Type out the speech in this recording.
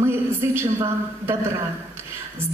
Мы зычым вам добра.